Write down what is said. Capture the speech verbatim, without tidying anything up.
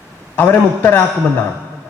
അവരെ മുക്തരാക്കുമെന്നാണ്.